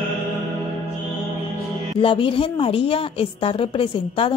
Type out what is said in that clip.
La Virgen María está representada